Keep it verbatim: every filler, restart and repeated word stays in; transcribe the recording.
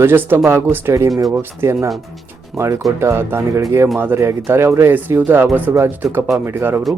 ಧ್ವಜಸ್ತಂಭ ಹಾಗೂ ಸ್ಟೇಡಿಯಂ ವ್ಯವಸ್ಥೆಯನ್ನ ಮಾಡಿಕೊಟ್ಟ ದಾನಿಗಳಿಗೆ ಮಾದರಿಯಾಗಿದ್ದಾರೆ. ಅವರೇ ಶ್ರೀಯುತ ಬಸವರಾಜ್ ತುಕ್ಕಪ್ಪ ಮಿಡ್ಗಾರ್ ಅವರು.